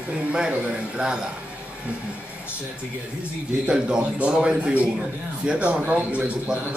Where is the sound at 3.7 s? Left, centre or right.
Centre.